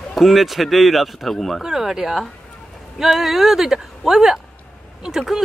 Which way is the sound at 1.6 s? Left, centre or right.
Centre.